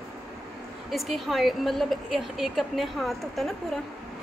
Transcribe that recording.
इसकी हाइट मतलब एक अपने हाथ होता है ना पूरा।